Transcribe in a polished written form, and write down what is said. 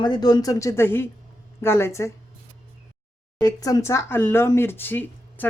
मध्ये 2 चमचे दही घालायचं आहे. 1 चमचा आलं मिरची.